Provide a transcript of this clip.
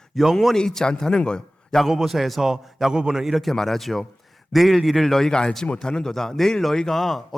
영원히 있지 않다는 거예요. 야고보서에서 야고보는 이렇게 말하죠. 내일 일을 너희가 알지 못하는도다. 내일 너희가